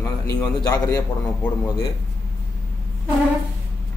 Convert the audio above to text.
நீங்கள் வந்து ஜாக்கிரதையாக போடணும் போடும்போது.